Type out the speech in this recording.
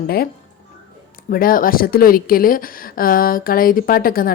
ഇവിടെ വർഷത്തിലൊരിക്കൽ കളയെഴുതിപ്പാട്ടൊക്കെ.